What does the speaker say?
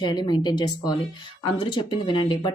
చేయాలి, మెయింటైన్ చేసుకోవాలి. అందరూ చెప్పింది వినండి. బట్.